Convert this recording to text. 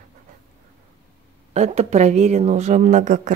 Это проверено уже многократно.